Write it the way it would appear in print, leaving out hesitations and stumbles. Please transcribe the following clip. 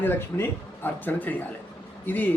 లక్ష్మిని అర్చన చేయాలి. ఇది.